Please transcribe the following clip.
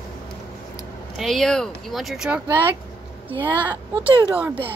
Hey yo, you want your truck back? Yeah? Well, too darn bad.